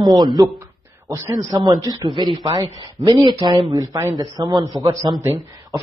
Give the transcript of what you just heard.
More look, or send someone just to verify. Many a time we'll find that someone forgot something of